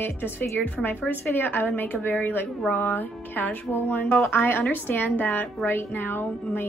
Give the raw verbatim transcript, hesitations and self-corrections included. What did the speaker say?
I just figured for my first video I would make a very like raw, casual one. So I understand that right now my